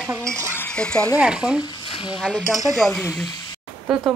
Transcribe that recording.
তো চলো এখন আলুর দমটা জল দিয়ে দিই। তো।